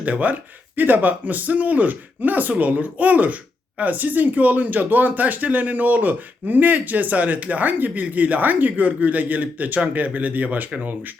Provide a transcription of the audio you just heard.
De var. Bir de bakmışsın olur. Nasıl olur? Olur. Ha, sizinki olunca Doğan Taşdelen'in oğlu ne cesaretle, hangi bilgiyle, hangi görgüyle gelip de Çankaya Belediye Başkanı olmuştu?